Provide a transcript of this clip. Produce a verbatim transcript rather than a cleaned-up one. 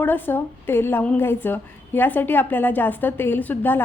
थोडंसं तेल लावून घ्यायचं. यासाठी आपल्याला जास्त तेलसुद्धा.